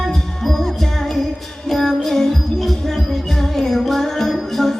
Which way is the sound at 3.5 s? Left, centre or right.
Centre.